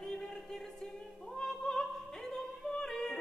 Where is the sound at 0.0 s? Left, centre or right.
Centre.